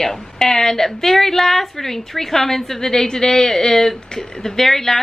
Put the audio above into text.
And very last, we're doing 3 comments of the day today. The very last